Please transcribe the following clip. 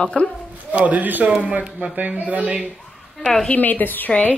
Welcome. Oh, did you show him my thing that I made? Oh, he made this tray.